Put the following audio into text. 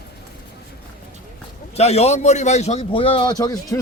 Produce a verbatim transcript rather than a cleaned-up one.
자, 여왕머리 바위 저기 보여요. 저기 줄.